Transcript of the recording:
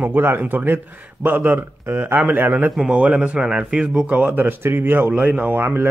موجودة على الإنترنت. بقدر اعمل إعلانات ممولة مثلا على الفيسبوك، أو أقدر اشتري بيها اونلاين، أو اعمل.